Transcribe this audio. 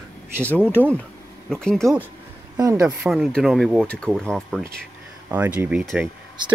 She's all done, looking good. And I've finally done all my water-cooled half-bridge IGBT.